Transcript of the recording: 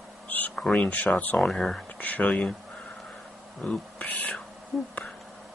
Screenshots on here to show you. Oops. Oop.